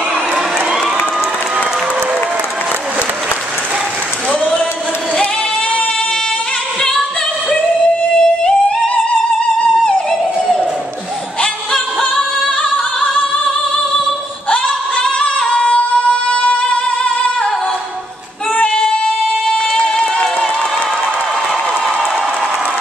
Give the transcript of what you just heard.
For the land of the free and the home of the brave.